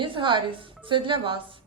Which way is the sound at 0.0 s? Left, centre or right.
Centre.